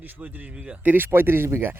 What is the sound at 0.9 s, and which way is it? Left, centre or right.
Speech, right.